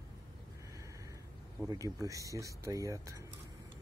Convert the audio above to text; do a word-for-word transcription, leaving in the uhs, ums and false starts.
Вроде бы все стоят.